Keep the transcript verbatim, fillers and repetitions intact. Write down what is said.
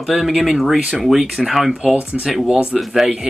Birmingham in recent weeks and how important it was that they hit